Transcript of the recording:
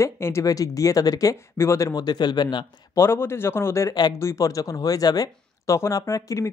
Antibiotic দিয়ে তাদেরকে বিপদের মধ্যে ফেলবেন না। পরবর্তীতে যখন ওদের 1-2 পর যখন হয়ে যাবে তখন আপনারা কৃমি।